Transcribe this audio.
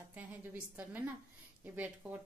आते हैं जो बिस्तर में ना, ये बेड कवर।